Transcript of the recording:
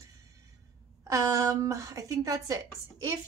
I think that's it. If